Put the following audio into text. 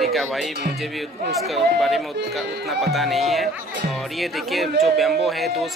का भाई, मुझे भी उसका बारे में उतना पता नहीं है। और ये देखिए जो बैम्बो है दो।